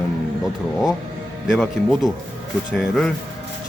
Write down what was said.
너트로 네 바퀴 모두 교체를.